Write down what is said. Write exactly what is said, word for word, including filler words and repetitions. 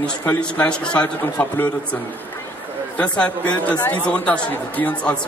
Nicht völlig gleichgeschaltet und verblödet sind. Deshalb gilt es, diese Unterschiede, die uns als